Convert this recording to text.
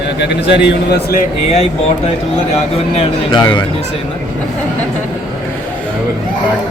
Gaganachari യൂണിവേഴ്സിലെ AI ബോട്ടായിട്ടുള്ള രാഘവനെയാണ് ഞങ്ങൾ Raghavan. Introduce ചെയ്യുന്നത്.